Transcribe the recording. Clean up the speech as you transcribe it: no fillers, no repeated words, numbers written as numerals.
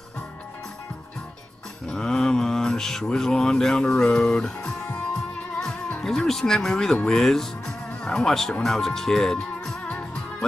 Come on, swizzle on down the road. You guys ever seen that movie, The Wiz? I watched it when I was a kid.